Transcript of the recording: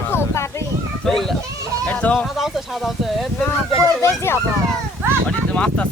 পাবি। এই তো। সাজাওছে সাজাওছে। কই বেশি হবো। মাছ।